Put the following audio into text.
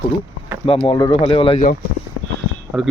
ঘূৰোঁ বা মল ৰোডৰ ফালে ওলাই যাওঁ। আৰু।